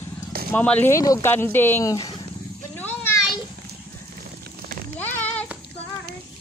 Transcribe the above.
Mamalhin og kanding. Manungay. Yes, sir.